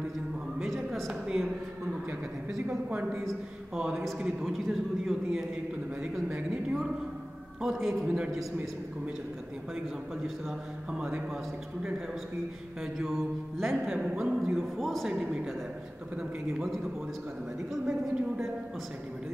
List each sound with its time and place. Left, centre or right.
0.6 s a sound: centre
1.2 s a man's voice: centre
2.9 s a woman's voice: right
3.7 s a man's voice: centre
6.2 s a man's voice: centre
7.6 s a man's voice: centre
13.0 s a man's voice: centre
14.6 s a man's voice: centre
16.2 s a man's voice: centre
17.8 s a man's voice: centre